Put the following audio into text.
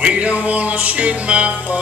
We don't wanna shoot my.